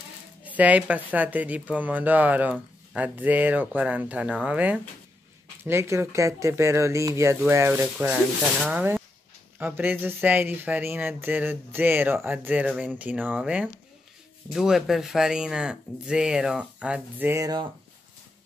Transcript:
6 passate di pomodoro a 0,49. Le crocchette per Olivia 2,49 euro. Ho preso 6 di farina 00 a 0,29, 2 per farina 0 a 0.